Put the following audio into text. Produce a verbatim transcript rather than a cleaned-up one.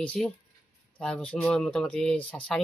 গৈছে। তাৰপিছত মই মোটামুটি চাৰি।